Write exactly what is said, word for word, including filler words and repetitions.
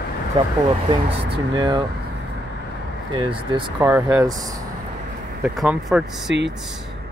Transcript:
A couple of things to note is this car has the comfort seats.